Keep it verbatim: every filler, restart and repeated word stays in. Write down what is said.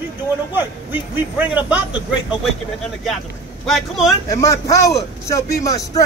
We doing the work. We, we bringing about the great awakening and the gathering. Right, come on. And my power shall be my strength.